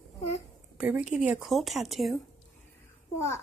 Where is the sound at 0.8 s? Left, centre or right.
Centre.